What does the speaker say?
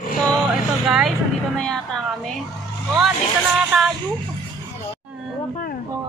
So, ito guys, andito na yata kami. Oh, andito na tayo. Oh.